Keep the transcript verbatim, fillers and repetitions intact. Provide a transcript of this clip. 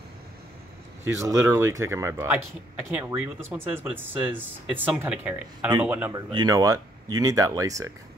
He's literally kicking my butt. I can't, I can't read what this one says, but it says it's some kind of carrot. I don't You- know what number. But You know what? You need that LASIK.